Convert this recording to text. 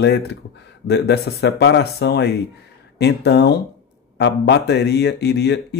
Elétrico, dessa separação aí. Então, a bateria iria